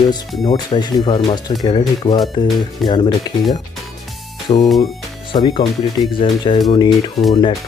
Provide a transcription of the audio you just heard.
Not specially for master cadre, एक बात ध्यान में रखिएगा। सो सभी कॉम्पिटिटिव एग्जाम, चाहे वो नीट हो, नेट।